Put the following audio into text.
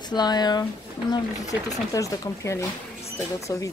Flyer. No widzicie, tu są też do kąpieli, z tego co widzę.